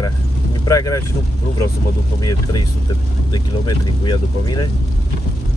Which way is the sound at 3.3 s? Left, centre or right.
Centre.